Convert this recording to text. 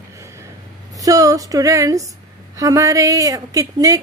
so students, हमारे कितने